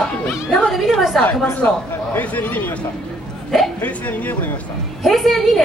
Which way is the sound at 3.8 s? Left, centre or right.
Left.